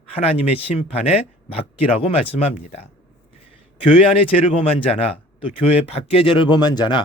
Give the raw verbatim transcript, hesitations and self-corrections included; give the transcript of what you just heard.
하나님의 심판에 맡기라고 말씀합니다. 교회 안에 죄를 범한 자나 또 교회 밖에 죄를 범한 자나.